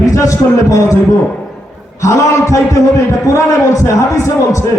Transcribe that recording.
Research করলে পাওয়া যাইব। হালাল খাইতে হবে, এটা কোরআনে বলছে, হাদিসে বলছে।